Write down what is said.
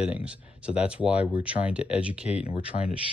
Fittings. So that's why we're trying to educate and we're trying to